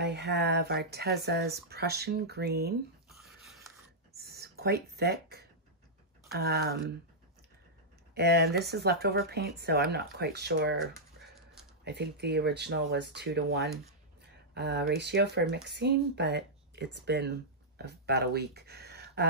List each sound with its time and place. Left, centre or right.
0.0 s speech: right
4.1 s a sound: right
6.3 s speech: right
8.1 s speech: right
10.9 s dog: centre
11.8 s speech: right